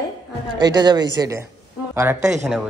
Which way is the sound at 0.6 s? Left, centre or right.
Centre.